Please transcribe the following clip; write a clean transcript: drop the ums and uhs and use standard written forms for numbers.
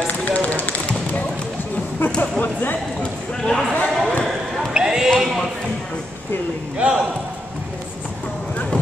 Scoot over. What's that? What was that? Ready? My feet are killing me. Go.